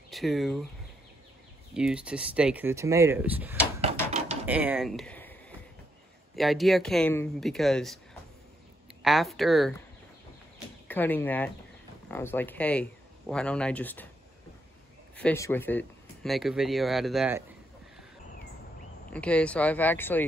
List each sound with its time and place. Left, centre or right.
0.1 s speech: centre
1.7 s speech: centre
10.9 s speech: centre
15.1 s speech: centre
19.1 s speech: centre